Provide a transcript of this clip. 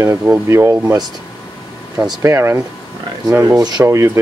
And it will be almost transparent. Right, and then we'll show you the